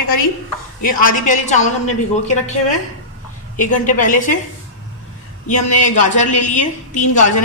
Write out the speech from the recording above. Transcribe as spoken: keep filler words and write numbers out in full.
करीब। ये आधी प्याली चावल हमने भिगो के रखे हुए हैं एक घंटे पहले से। ये हमने गाजर ले लिए, तीन गाजर।